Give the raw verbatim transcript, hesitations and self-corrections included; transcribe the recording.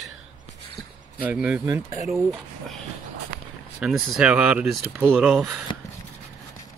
No movement at all. And this is how hard it is to pull it off.